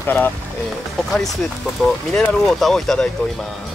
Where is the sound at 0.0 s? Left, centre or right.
Left.